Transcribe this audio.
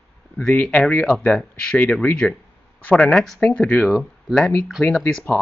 the area of the shaded region. For the next thing to do, let me clean up this part.